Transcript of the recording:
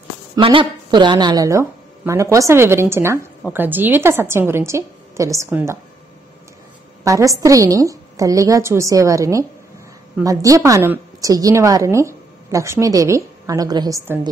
మన పురాణాలలో మన కోసం వివరించిన ఒక జీవిత సత్యం గురించి తెలుసుకుందాం. పరస్త్రీని తల్లిగా చూసేవారిని, మద్యపానం చెయ్యని వారిని లక్ష్మీదేవి అనుగ్రహిస్తుంది.